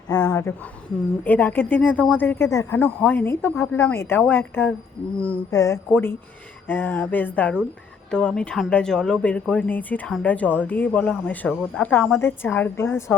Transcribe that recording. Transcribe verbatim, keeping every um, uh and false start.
আর এর আগের দিনে তোমাদেরকে দেখানো হয়নি, তো ভাবলাম এটাও একটা করি, বেশ দারুণ। তো আমি ঠান্ডা জলও বের করে নিয়েছি, ঠান্ডা জল দিয়ে বলো আমের শরবত। আর তো আমাদের চার গ্লাস।